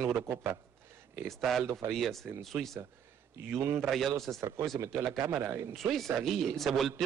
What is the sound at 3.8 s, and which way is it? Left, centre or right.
Speech, centre.